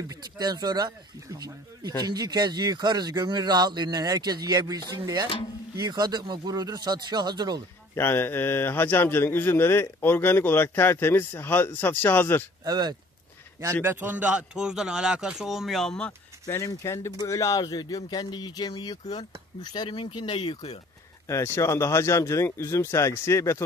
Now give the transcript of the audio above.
Bittikten sonra ikinci kez yıkarız gönül rahatlığıyla herkes yiyebilsin diye. Yıkadık mı kurudur, satışa hazır olur. Yani Hacı amcanın üzümleri organik olarak tertemiz, satışa hazır. Evet. Yani betonda tozdan alakası olmuyor ama benim kendi böyle arzu ediyorum. Kendi yiyeceğimi yıkıyorum. Müşteriminkini de yıkıyor. Evet, şu anda Hacı amcanın üzüm sergisi beton.